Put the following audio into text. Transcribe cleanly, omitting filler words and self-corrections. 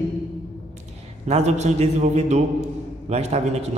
Nas opções de desenvolvedor, vai estar vindo aqui.